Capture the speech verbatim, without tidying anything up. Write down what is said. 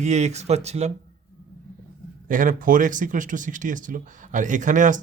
গিয়ে এক্স পাচ্ছিলাম এখানে four x equals to sixty এসেছিলো আর এখানে আস।